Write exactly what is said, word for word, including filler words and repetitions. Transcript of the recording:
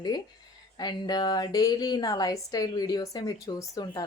And daily నా life style వీడియోసే మీరు చూస్తుంటారు.